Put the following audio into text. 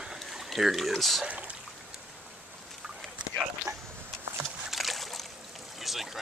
Here he is. Got it. Usually.